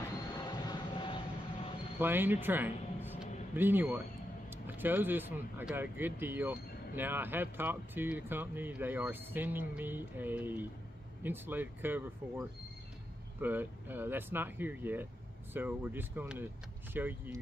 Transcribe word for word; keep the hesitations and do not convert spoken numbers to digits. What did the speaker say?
Plane or trains. But anyway, I chose this one. I got a good deal. Now I have talked to the company. They are sending me a insulated cover for it, but uh, that's not here yet. So we're just going to show you.